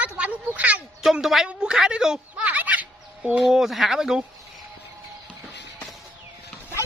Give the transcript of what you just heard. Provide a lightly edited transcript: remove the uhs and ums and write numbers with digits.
ថ្វាយមកពូខៅ ជុំថ្វាយមកពូខៅនេះគ្រូ បាទ អូសាហាវហ្នឹងគ្រូ។